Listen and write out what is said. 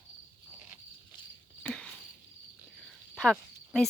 ผักใน